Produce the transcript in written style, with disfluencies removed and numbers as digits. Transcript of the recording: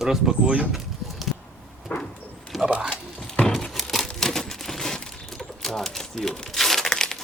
Розпакую. Опа. Так, стіл.